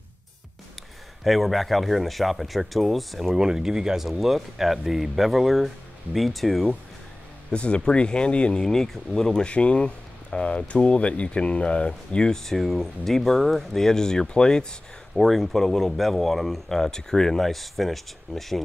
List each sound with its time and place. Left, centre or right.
1.2 s speech: centre
3.3 s speech: centre
7.5 s speech: centre
8.6 s speech: centre
15.1 s speech: centre